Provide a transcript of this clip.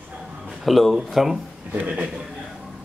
Hello, come.